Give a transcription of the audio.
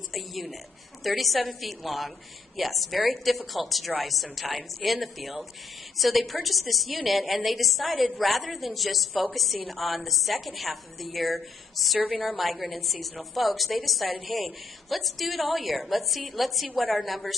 A unit, 37 feet long. Yes, very difficult to drive sometimes in the field. So they purchased this unit, and they decided rather than just focusing on the second half of the year serving our migrant and seasonal folks, they decided, hey, let's do it all year. Let's see what our numbers